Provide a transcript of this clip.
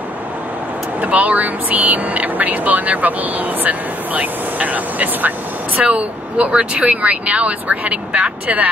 The ballroom scene, everybody's blowing their bubbles and like, I don't know, it's fun. So what we're doing right now is we're heading back to the